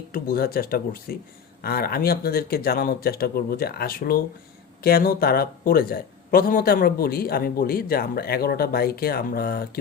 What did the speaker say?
একটু বোঝার চেষ্টা করছি, আর আমি আপনাদেরকে জানানোর চেষ্টা করব যে আসলেও কেন তারা পড়ে যায়। প্রথমত আমি বলি যে আমরা 11টা বাইকে আমরা।